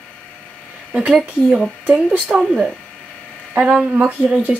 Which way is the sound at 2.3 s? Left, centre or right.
Centre.